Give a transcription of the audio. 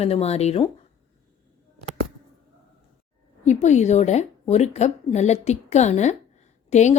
வந்து மாறிடும். இப்போ இதோட 1 கப் நல்ல திக்கான தேங்காய்.